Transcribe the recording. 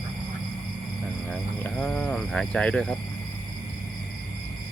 นั่นไงอ้าวมันหายใจด้วยครับ